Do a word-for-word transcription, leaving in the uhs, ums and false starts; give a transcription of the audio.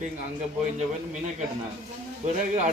அங்கே போய் இங்கே போய் மினக்கட்டினாங்க. பிறகு.